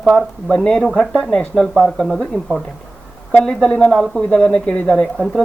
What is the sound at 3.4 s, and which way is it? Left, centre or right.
Speech, centre.